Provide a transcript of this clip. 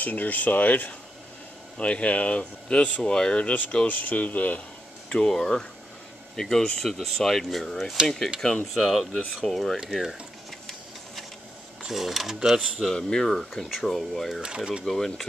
Passenger side, I have this wire. This goes to the door. It goes to the side mirror. I think it comes out this hole right here. So that's the mirror control wire. It'll go into